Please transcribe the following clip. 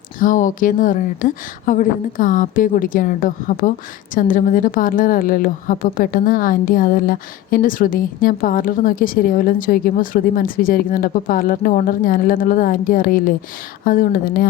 ആ ഓക്കെ എന്ന് പറഞ്ഞിട്ട് അവിടെ ഇരുന്ന് കാപ്പിയെ കുടിക്കുകയാണ് കേട്ടോ. അപ്പോൾ ചന്ദ്രമതിയുടെ പാർലർ അല്ലല്ലോ. അപ്പോൾ പെട്ടെന്ന് ആൻറ്റി അതല്ല എന്റെ ശ്രുതി, ഞാൻ പാർലർ നോക്കിയാൽ ശരിയാവില്ലെന്ന് ചോദിക്കുമ്പോൾ ശ്രുതി മനസ്സിൽ വിചാരിക്കുന്നുണ്ട്, അപ്പോൾ പാർലറിന്റെ ഓണർ ഞാനല്ല എന്നുള്ളത് ആൻറ്റി അറിയില്ലേ, അതുകൊണ്ട് തന്നെ.